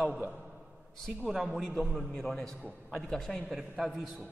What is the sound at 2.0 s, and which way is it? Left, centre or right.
A man's voice, centre.